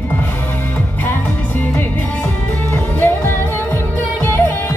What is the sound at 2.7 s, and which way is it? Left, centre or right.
Music, left.